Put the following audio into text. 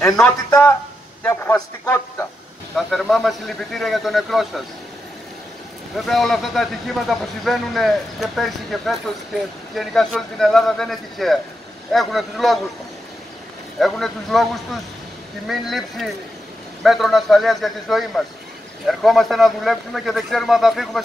Ενότητα και αποφασιστικότητα. Τα θερμά μας συλληπιτήρια για τον νεκρό σας. Βέβαια όλα αυτά τα ατυχήματα που συμβαίνουν και πέρσι και φέτος και γενικά σε όλη την Ελλάδα δεν είναι τυχαία. Έχουν τους λόγους τους. Έχουν τους λόγους τους τη μην λήψη μέτρων ασφαλείας για τη ζωή μας. Ερχόμαστε να δουλέψουμε και δεν ξέρουμε αν θα φύγουμε.